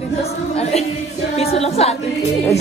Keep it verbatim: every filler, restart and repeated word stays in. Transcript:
Piso lang sa atin.